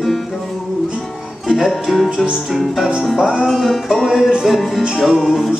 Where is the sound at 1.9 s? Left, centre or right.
Centre.